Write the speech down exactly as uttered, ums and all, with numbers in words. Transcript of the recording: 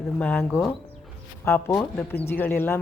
இது மேங்கோ. பார்ப்போம், இந்த பிஞ்சுகள் எல்லாம்.